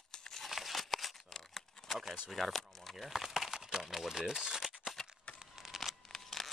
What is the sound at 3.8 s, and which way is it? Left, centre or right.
Speech, centre.